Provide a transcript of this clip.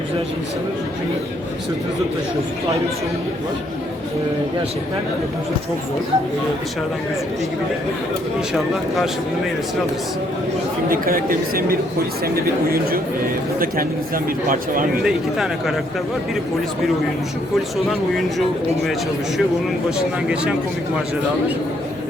Yüzlerce insanın yükünü sırtınızda taşıyorsunuz. Ayrı bir sorumluluk var. Gerçekten yapımcılık çok zor. Öyle dışarıdan gözüktüğü gibi değil. İnşallah karşılığını, meyvesini alırız. Filmdeki karakterimiz hem bir polis hem de bir oyuncu. Burada kendinizden bir parça var mı? Filmde iki tane karakter var. Biri polis, biri oyuncu. Polis olan oyuncu olmaya çalışıyor. Onun başından geçen komik maceralar.